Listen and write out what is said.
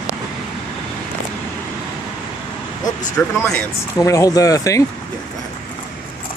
Oh, it's dripping on my hands. You want me to hold the thing? Yeah, go ahead.